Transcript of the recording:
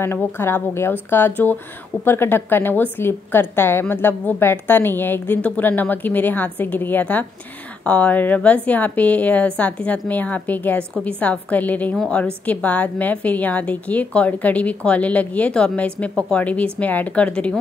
है ना वो ख़राब हो गया, उसका जो ऊपर का ढक्कन है वो स्लिप करता है, मतलब वो बैठता नहीं है। एक दिन तो पूरा नमक ही मेरे हाथ से गिर गया था। और बस यहाँ पे साथ ही साथ मैं यहाँ पे गैस को भी साफ़ कर ले रही हूँ। और उसके बाद मैं फिर यहाँ देखिए कढ़ी भी खौलने लगी है, तो अब मैं इसमें पकौड़े भी इसमें ऐड कर दे रही हूँ।